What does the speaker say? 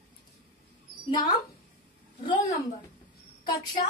नाम, roll number, कक्षा।